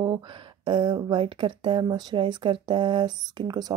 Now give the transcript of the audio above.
White करता है, moisturise करता है, स्किन को।